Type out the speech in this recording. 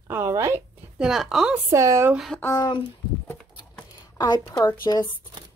All right. Then I also, I purchased